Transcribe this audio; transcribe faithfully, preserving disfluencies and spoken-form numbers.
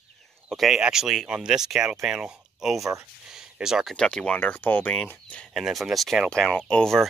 Okay, actually on this cattle panel over is our Kentucky Wonder pole bean. And then from this cattle panel over